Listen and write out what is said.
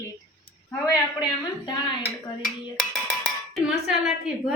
હવે આપણે આમાં ધાણા એડ કરી દઈએ. મસાલાથી.